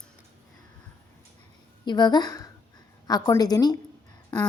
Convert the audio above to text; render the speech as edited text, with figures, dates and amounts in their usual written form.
ಇವಾಗ ಹಾಕ್ಕೊಂಡಿದ್ದೀನಿ.